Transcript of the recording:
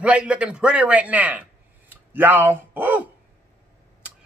Plate looking pretty right now. Y'all, ooh.